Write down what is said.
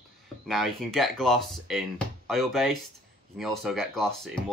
Now you can get gloss in oil-based, you can also get gloss in